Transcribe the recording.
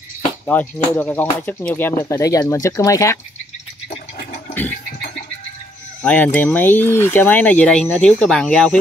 Rồi nhiêu được rồi con hãy sức nhiêu kem được rồi để dành mình sức cái máy khác. Ngoại hình thì mấy cái máy nó gì đây, nó thiếu cái bàn rau phía.